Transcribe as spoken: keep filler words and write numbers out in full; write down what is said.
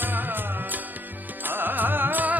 आ।